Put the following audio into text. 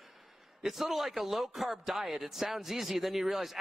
It's a little like a low-carb diet. It sounds easy, and then you realize,